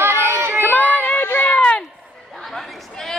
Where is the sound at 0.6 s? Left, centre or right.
Left.